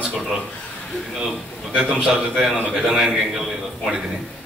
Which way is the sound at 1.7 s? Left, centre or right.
Centre.